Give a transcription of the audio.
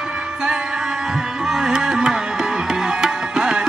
सैया मोहे मारी।